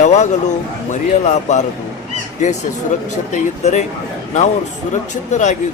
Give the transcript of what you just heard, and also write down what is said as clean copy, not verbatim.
ಯಾವಾಗಲೂ ಮರೆಯಲಾಬಾರದು. ದೇಶ ಸುರಕ್ಷತೆ ಇದ್ದರೆ ನಾವು ಸುರಕ್ಷಿತರಾಗಿ.